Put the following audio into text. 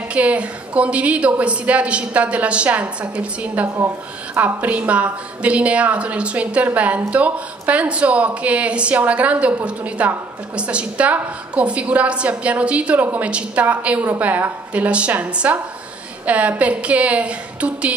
Che condivido quest'idea di città della scienza che il sindaco ha prima delineato nel suo intervento. Penso che sia una grande opportunità per questa città configurarsi a pieno titolo come città europea della scienza, perché tutti